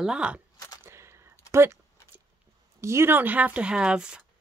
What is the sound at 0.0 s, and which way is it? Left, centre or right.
Speech, centre.